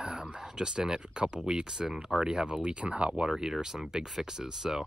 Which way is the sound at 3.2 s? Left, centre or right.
Centre.